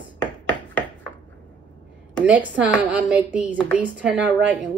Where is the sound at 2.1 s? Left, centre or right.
Centre.